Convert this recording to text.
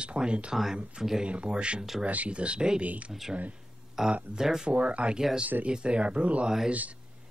Point in time from getting an abortion to rescue this baby. That's right. Therefore, I guess that if they are brutalized,